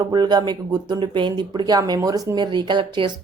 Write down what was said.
గా మీకు గుర్తుండిపోయింది. ఇప్పటికీ ఆ మెమోరీస్ని మీరు రీకలెక్ట్.